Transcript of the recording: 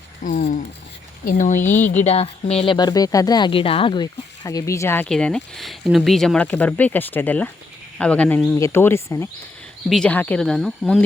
ಇನ್ನು ಈ ಗಿಡ ಮೇಲೆ ಬರಬೇಕಾದ್ರೆ ಆ ಗಿಡ ಆಗಬೇಕು. ಹಾಗೆ ಬೀಜ ಹಾಕಿದ್ದೇನೆ, ಇನ್ನು ಬೀಜ ಮೊಳಕೆ ಬರಬೇಕಷ್ಟೆ ಅದೆಲ್ಲ. ಆವಾಗ ನಾನು ನಿಮಗೆ ತೋರಿಸ್ತೇನೆ ಬೀಜ ಹಾಕಿರೋದನ್ನು. ಮುಂದಿನ.